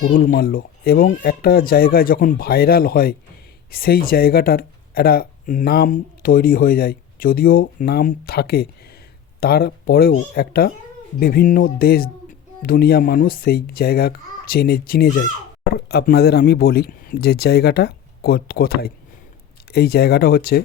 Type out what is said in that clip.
কুড়ুল মারলো। এবং একটা জায়গা যখন ভাইরাল হয়, সেই জায়গাটার একটা নাম তৈরি হয়ে যায়। যদিও নাম থাকে, তারপরেও একটা বিভিন্ন দেশ দুনিয়া মানুষ সেই জায়গা চিনে যায়। আর আপনাদের আমি বলি যে জায়গাটা কোথায়। এই জায়গাটা হচ্ছে।